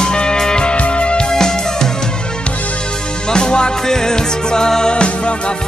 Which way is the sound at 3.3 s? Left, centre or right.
Left.